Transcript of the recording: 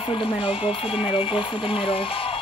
For the middle, go for the middle, go for the middle.